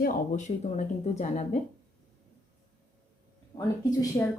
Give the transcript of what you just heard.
অবশ্যই তোমরা কিন্তু জানাবে। অনেক কিছু শেয়ার।